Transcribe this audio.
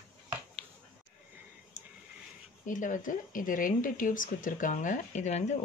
இதில் வந்து இது ரெண்டு டியூப்ஸ் கொடுத்துருக்காங்க. இது வந்து